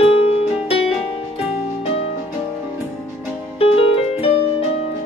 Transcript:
(no speech)